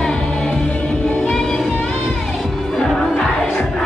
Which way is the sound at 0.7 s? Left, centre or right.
Centre.